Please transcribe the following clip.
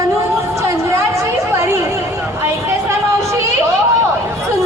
जणू चंद्राची परी. ऐकतेस ना मावशी? हो.